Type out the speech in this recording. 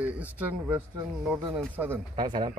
Eastern, Western, Northern and Southern.